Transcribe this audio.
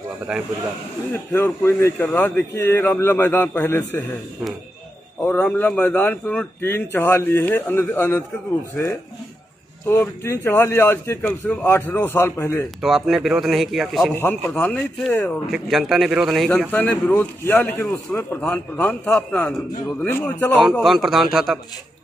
बताएं पूरी बात। नहीं, फेवर कोई नहीं कर रहा। देखिए, ये रामलीला मैदान पहले से है और रामलीला मैदान पर उन्होंने टीन चढ़ा ली है अनधिकृत रूप से। तो अब टीन चढ़ा ली आज के कम से कम 8-9 साल पहले। तो आपने विरोध नहीं किया किसी ने? अब हम प्रधान नहीं थे और ठीक, जनता ने विरोध नहीं किया? जनता ने विरोध किया, लेकिन उस समय प्रधान था, अपना विरोध नहीं चला। कौन प्रधान था तब?